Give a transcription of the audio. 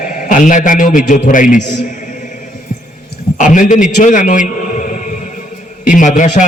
আল্লাহ তানেও বেইজ্জত করাইলিস। আপনাইন্তে নিশ্চয় জানইন, ই মাদ্রাসা।